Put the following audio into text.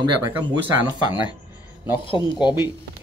Đẹp này, các múi sàn nó phẳng này, nó không có bị.